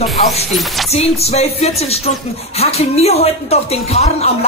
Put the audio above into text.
Aufstehen. 10, 12, 14 Stunden hackeln, mir halten doch den Karren am